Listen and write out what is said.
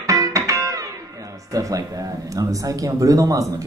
Stuff like that. なので、最近はブルーノ・マーズの曲。